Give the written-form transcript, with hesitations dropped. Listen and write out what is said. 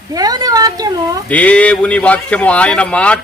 దేవుని వాక్యము. దేవుని వాక్యము, ఆయన మాట.